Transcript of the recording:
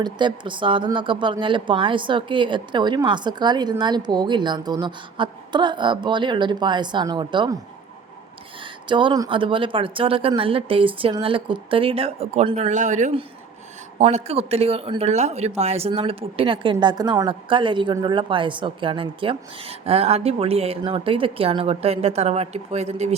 ഇവിടുത്തെ പ്രസാദം എന്നൊക്കെ പറഞ്ഞാൽ പായസമൊക്കെ എത്ര ഒരു മാസക്കാലം ഇരുന്നാലും പോകില്ല എന്ന് തോന്നുന്നു. അത്ര പോലെയുള്ളൊരു പായസമാണ് കേട്ടോ. ചോറും അതുപോലെ പഴച്ചോറൊക്കെ നല്ല ടേസ്റ്റിയാണ്. നല്ല കുത്തരിയുടെ കൊണ്ടുള്ള ഒരു ഉണക്ക കുത്തരി കൊണ്ടുള്ള ഒരു പായസം, നമ്മൾ പുട്ടിനൊക്കെ ഉണ്ടാക്കുന്ന ഉണക്കലരി കൊണ്ടുള്ള പായസമൊക്കെയാണ്. എനിക്ക് അടിപൊളിയായിരുന്നു കേട്ടോ. ഇതൊക്കെയാണ് കേട്ടോ എന്റെ തറവാട്ടിൽ പോയതിന്റെ.